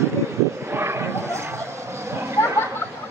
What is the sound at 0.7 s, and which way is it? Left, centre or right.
Bow-wow, right.